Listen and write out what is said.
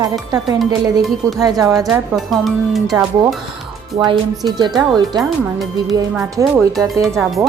আরেকটা প্যান্ডেলে দেখি কোথায় যাওয়া যায়। প্রথম যাব YMC যেটা, ওইটা মানে বিবিআই মাঠে, ওইটাতে যাব।